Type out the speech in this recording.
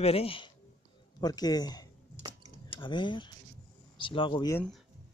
Veré, porque, a ver si lo hago bien.